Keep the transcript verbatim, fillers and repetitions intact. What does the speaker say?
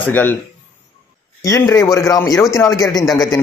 காசுகள். இன்றைய ஒரு கிராம் இருபத்தி நாலு கேரட்டின் தங்கத்தின்.